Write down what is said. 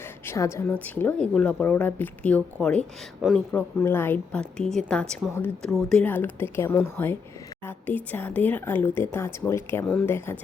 সাজানো ছিল। এগুলো আবার ওরা বিক্রিও করে। অনেক রকম লাইট বাতি, যে তাজমহল রোদের আলোতে কেমন হয়, রাতে চাঁদের আলোতে তাজমহল কেমন দেখা যায়।